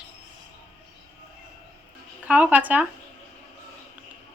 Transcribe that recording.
খাও কাঁচা।